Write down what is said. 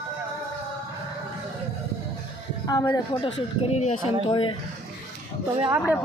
આ બધા ફોટોશૂટ કરી રહ્યા છે. તો હવે આપણે.